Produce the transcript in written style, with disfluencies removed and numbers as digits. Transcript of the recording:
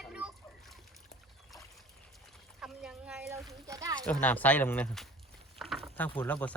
ทำยังไงเราถึงจะได้ เออน้ำใสแล้วมึงเนี่ย ทางฝุ่นแล้วบ่